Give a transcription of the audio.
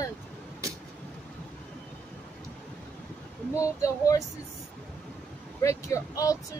Remove the horses, break your altars.